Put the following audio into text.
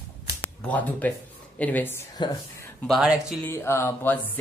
बहुत धूप है। एनीवेज बाहर एक्चुअली बहुत।